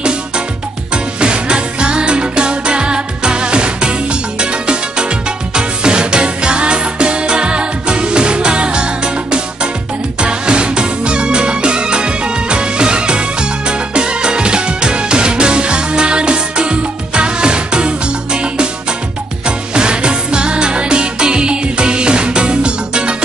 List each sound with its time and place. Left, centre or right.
0.9 s music: right